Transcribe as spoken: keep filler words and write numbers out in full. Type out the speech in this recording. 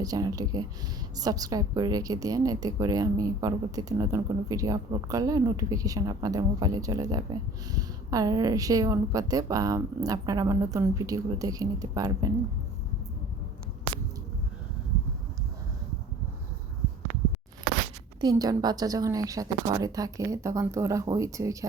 চ্যানেলটিকে সাবস্ক্রাইব করে রেখে দিন, এতে করে আমি পরবর্তীতে নতুন কোনো ভিডিও আপলোড করলে নোটিফিকেশান আপনাদের মোবাইলে চলে যাবে, আর সেই অনুপাতে আপনারা আমার নতুন ভিডিওগুলো দেখে নিতে পারবেন। তিনজন বাচ্চা যখন একসাথে ঘরে থাকে তখন তো ওরা হইচই খেলে।